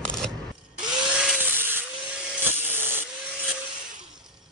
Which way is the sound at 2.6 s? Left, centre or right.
Centre.